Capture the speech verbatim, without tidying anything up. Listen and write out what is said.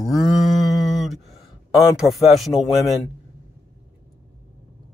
Rude, unprofessional women.